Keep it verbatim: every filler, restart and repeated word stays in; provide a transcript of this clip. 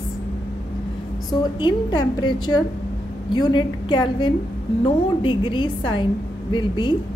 So in temperature unit Kelvin, no degree sign will be.